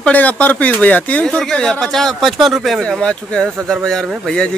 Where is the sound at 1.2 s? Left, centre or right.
Centre.